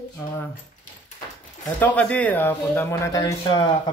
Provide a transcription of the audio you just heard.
Ito Kadi, punta muna tayo sa